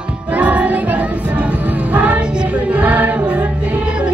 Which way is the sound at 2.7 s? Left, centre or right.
Right.